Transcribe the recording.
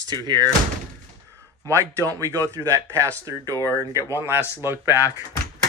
To here. Why don't we go through that pass-through door and get one last look back?